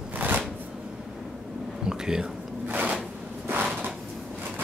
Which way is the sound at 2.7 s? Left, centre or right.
Right.